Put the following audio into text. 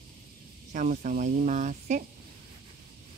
シャムさんはいません。